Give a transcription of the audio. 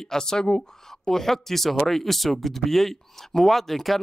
Isagu uu xogtiisa horay u soo gudbiyey muwaadinkan.